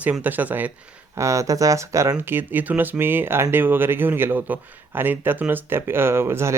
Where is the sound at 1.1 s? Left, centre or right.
Right.